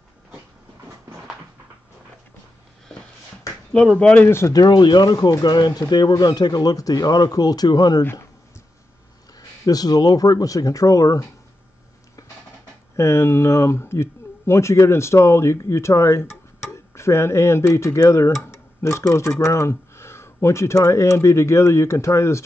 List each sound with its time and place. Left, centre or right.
4.0 s speech: centre
4.3 s speech: left
4.6 s speech: left
8.0 s speech: left
9.4 s speech: left
12.9 s speech: left